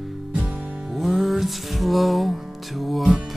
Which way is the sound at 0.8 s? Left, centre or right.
Centre.